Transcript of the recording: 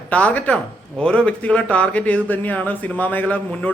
ടാർഗറ്റാണ്. ഓരോ വ്യക്തികളെ ടാർഗറ്റ് ചെയ്ത് തന്നെയാണ് സിനിമാ മേഖല മുന്നോട്ട്.